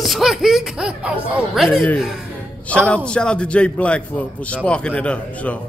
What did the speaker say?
So he got already. Yeah. Shout out to Jay Black for sparking it up. So.